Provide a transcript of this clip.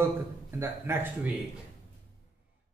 In the next week.